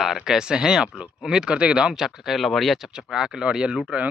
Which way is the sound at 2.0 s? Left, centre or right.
Centre.